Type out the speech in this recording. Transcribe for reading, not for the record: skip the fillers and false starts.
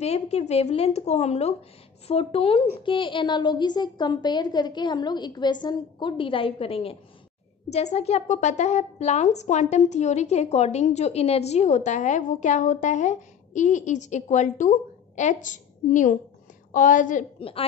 Wave के wavelength को हम लोग फोटोन के एनालॉगी से कंपेयर करके हम लोग इक्वेशन को डिराइव करेंगे। जैसा कि आपको पता है Planck's quantum theory के अकॉर्डिंग जो एनर्जी होता है वो क्या होता है, E is equal to h nu। और।